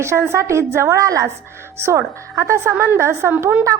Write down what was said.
पैशांसाठी जवळ आलास, सोड आता संबंध संपवून टाक.